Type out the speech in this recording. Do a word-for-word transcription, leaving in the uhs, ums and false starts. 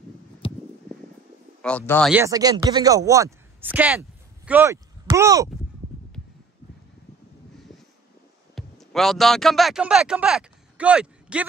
Well done. Yes, again, give and go. One. Scan. Good. Blue. Well done. Come back, come back, come back. Good. Give.